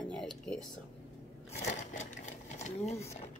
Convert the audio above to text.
El queso.